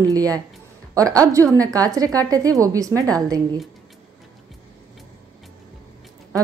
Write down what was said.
लिया है। और अब जो हमने काचरे काटे थे वो भी इसमें डाल देंगे। अब।